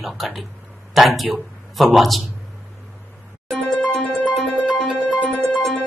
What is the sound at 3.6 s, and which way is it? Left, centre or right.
Harp, left.